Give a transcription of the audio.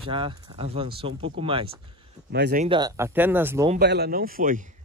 Já avançou um pouco mais. Mas ainda até nas lombas ela não foi.